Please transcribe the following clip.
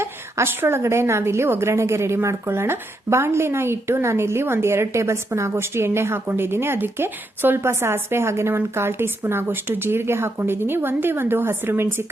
ಅಷ್ಟರೊಳಗಡೆ ನಾವಿಲ್ಲಿ ಒಗ್ಗರಣೆಗೆ ರೆಡಿ ಮಾಡ್ಕೊಳ್ಳೋಣ. ಬಾಣಲಿನ ಇಟ್ಟು ನಾನಿಲ್ಲಿ ಒಂದು 2 ಟೇಬಲ್ ಸ್ಪೂನ್ ಆಗೋಷ್ಟು ಎಣ್ಣೆ ಹಾಕೊಂಡಿದ್ದೀನಿ. ಅದಕ್ಕೆ ಸ್ವಲ್ಪ ಸಾಸಿವೆ ಹಾಗೆಯೇ ಒಂದು 1/4 ಟೀ ಸ್ಪೂನ್ ಆಗೋಷ್ಟು ಜೀರಿಗೆ ಹಾಕೊಂಡಿದ್ದೀನಿ. ಒಂದೇ ಒಂದು ಹಸಿರು ಮೆಣಸಿಕಾಯಿ.